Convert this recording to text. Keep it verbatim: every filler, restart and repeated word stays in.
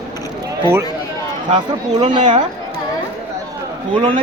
పూలు శాస్త్ర పూలు ఉన్నాయా? పూలు ఉన్నాయి.